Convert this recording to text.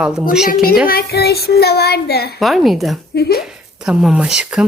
Aldım bu şekilde. Bundan benim arkadaşım da vardı. Var mıydı? Tamam aşkım.